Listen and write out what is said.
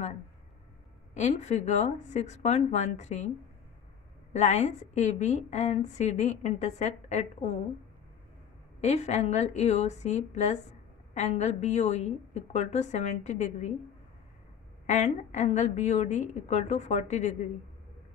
1. In figure 6.13, lines AB and CD intersect at O. If angle AOC plus angle BOE equal to 70 degree and angle BOD equal to 40 degree.